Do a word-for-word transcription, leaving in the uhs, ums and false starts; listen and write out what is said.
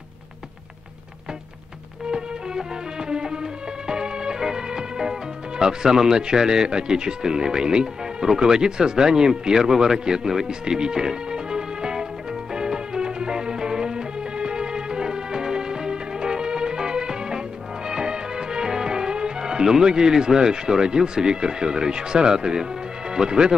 А в самом начале Отечественной войны руководит созданием первого ракетного истребителя. Но многие ли знают, что родился Виктор Федорович в Саратове? Вот в этом